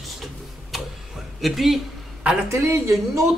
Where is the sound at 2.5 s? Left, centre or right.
Right.